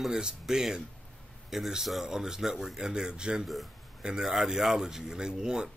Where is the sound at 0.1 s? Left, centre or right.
Centre.